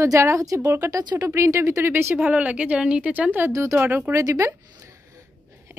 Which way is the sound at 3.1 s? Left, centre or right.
Right.